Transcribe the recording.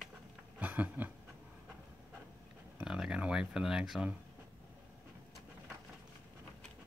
Now they're gonna wait for the next one.